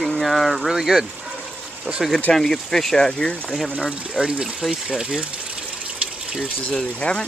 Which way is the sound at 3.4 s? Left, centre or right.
Centre.